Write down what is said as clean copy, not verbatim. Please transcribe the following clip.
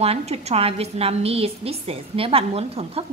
Want to try Vietnamese dishes, nếu bạn muốn thưởng thức.